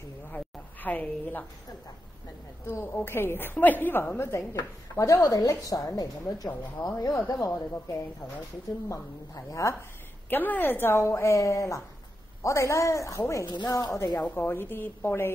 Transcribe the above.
係啦，係啦。得唔得？睇唔睇到？都 OK 嘅，咁啊 Eva 咁樣整住，或者我哋拎上嚟咁樣做嗬，因為今日我哋個鏡頭有少少問題嚇。咁咧就嗱，我哋咧好明顯啦，我哋有個呢啲玻璃。